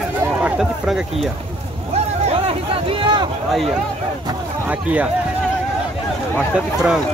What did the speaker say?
Bastante frango aqui, ó. Aí, ó. Aqui, ó. Bastante frango.